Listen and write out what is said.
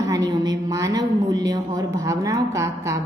कहानियों में मानव मूल्यों और भावनाओं का काव्य।